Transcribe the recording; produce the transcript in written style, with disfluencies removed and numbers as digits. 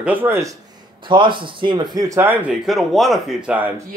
Coach Ray has tossed his team a few times. He could have won a few times.